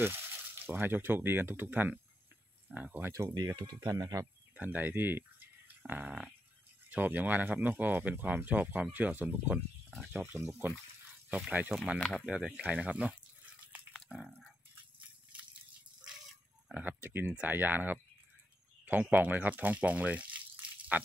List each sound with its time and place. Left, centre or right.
0.7 s speech: right
3.1 s speech: right
4.6 s speech: right
5.8 s a sound: right
6.9 s speech: right
12.0 s speech: centre
12.3 s speech: centre
16.7 s speech: right